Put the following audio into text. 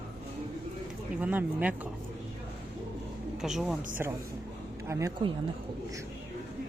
І вона м'яка. Кажу вам сразу. А м'яку я не хочу.